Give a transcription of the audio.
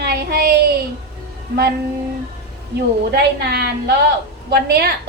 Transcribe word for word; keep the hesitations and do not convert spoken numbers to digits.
ไงให้ มัน อยู่ได้นานแล้ววันเนี้ย